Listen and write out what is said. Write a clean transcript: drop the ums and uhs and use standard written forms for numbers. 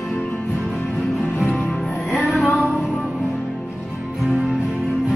I am an old.